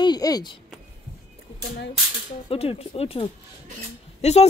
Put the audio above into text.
Age. Utu. This one.